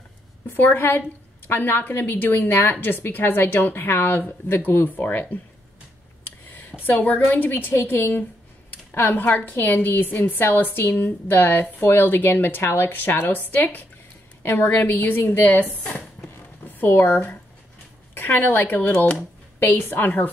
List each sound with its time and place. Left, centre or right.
0.6 s a woman's voice: left
6.5 s a woman's voice: left
8.9 s a woman's voice: left
16.6 s a woman's voice: left